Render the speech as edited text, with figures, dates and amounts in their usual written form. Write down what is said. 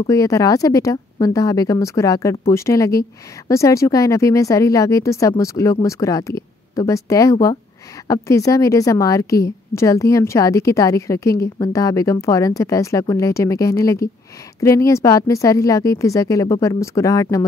कोई एतराज़ है बेटा? मुंतहा बेगम मुस्कुराकर पूछने लगी। वो सर झुकाए नफ़ी में सर हिला गई तो सब लोग मुस्कुरा दिए। तो बस तय हुआ, अब फ़िज़ा मेरे ज़मार की है, जल्द ही हम शादी की तारीख रखेंगे। मुंतहा बेगम फ़ौरन से फैसला कुन लहजे में कहने लगी। किरनी इस बात में सर हिला गई। फ़िज़ा के लबों पर मुस्कुराहट।